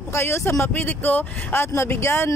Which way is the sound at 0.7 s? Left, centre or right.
Left.